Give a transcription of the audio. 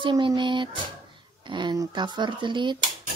Minutes and cover the lid.